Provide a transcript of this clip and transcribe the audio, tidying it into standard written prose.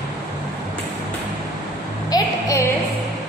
It is.